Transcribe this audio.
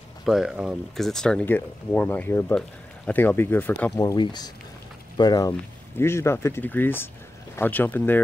But because it's starting to get warm out here, but I think I'll be good for a couple more weeks. But usually about 50 degrees, I'll jump in there.